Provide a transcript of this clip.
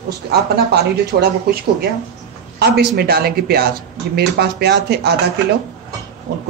उस अपना पानी जो छोड़ा वो खुश्क हो गया। अब इसमें डालेंगे प्याज। ये मेरे पास प्याज थे आधा किलो, उनको।